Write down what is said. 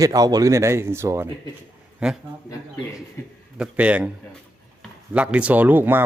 เฮ็ดเอาบ่หรือแนวใดดินสอน่ะ ฮะ ดัดแปลง ดัดแปลง ลักดินสอลูกมา